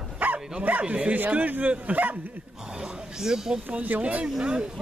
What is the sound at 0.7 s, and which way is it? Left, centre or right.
Speech, right.